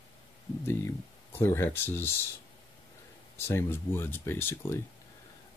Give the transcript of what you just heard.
The clear hexes, same as woods basically.